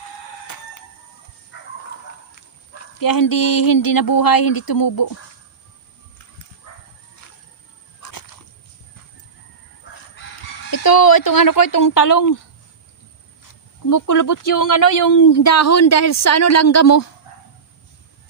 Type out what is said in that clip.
Kaya hindi nabuhay, hindi tumubo. Itong ano ko, itong talong. Kumukulubot yung ano, yung dahon dahil sa ano, langgam oh.